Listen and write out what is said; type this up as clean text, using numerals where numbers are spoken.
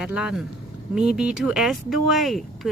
ลอนมี B2S ด้วยเผื่อ